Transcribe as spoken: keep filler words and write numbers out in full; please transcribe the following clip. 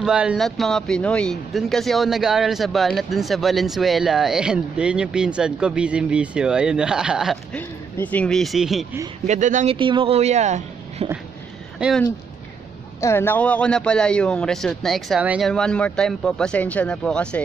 Balnat, mga Pinoy. Doon kasi ako nag-aaral sa Balnat, doon sa Valenzuela. And yun yung pinsan ko, busy busy. Oh. Ayun. Busy busy. Ganda ng ngiti mo, kuya. Ayun. Ah, nakuha ko na pala yung result na examen yun. One more time po, pasensya na po kasi.